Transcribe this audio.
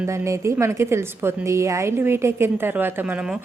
అనేది మనకి తెలిసిపోతుంది. ఈ ఆయిల్ వీటెక్కిన తర్వాత మనము